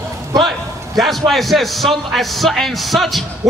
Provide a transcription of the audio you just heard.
But that's why it says some and such.